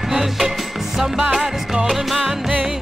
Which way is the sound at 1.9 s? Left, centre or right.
Centre.